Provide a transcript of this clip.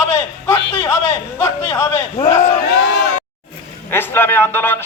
হবে, করতেই হবে, করতেই হবে। ইসলামী আন্দোলন।